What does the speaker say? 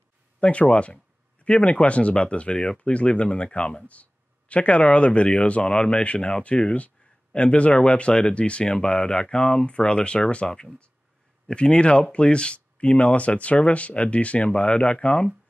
Thanks for watching. If you have any questions about this video, please leave them in the comments. Check out our other videos on automation how-tos and visit our website at dcmbio.com for other service options. If you need help, please email us at service@dcmbio.com.